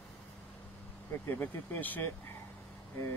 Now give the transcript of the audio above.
Perché? Perché il pesce